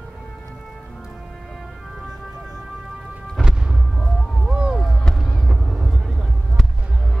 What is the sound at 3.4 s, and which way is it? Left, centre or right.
Music, centre.